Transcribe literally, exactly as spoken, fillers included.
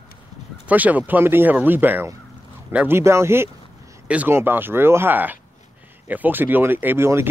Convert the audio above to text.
First you have a plummet, then you have a rebound. When that rebound hit, it's gonna bounce real high. And folks will be on the, be on the